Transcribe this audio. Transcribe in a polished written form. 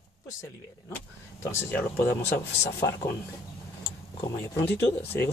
pues se libere, ¿no? Entonces ya lo podemos zafar con mayor prontitud. Te digo,